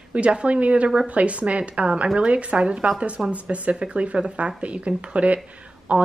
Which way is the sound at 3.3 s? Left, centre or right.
Right.